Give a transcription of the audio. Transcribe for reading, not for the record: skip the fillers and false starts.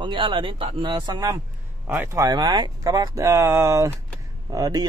Có nghĩa là đến tận sang năm. Đấy, thoải mái các bác đi.